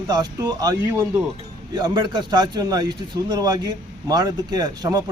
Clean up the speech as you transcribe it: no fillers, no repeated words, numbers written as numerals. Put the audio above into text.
ಅಷ್ಟು ಈ ಒಂದು ಅಂಬೇಡ್ಕರ್ ಸ್ಟ್ಯಾಚ್ಯೂನ ಇಷ್ಟು ಸುಂದರವಾಗಿ ಮಾಡೋದಕ್ಕೆ ಶ್ರಮ.